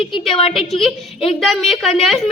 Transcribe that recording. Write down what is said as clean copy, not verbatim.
की ते वाटायची की एकदा मी एखाद्या वेळेस.